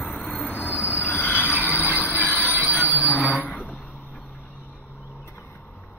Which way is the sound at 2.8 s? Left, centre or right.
Left.